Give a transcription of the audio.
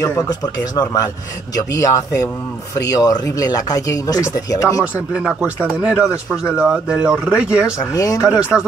Pocos porque es normal. Llovía, hace un frío horrible en la calle y no se apetecía venir. Estamos en plena cuesta de enero, después de los Reyes. También. Claro, estas